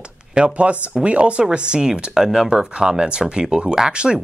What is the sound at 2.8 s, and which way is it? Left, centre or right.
Speech, right.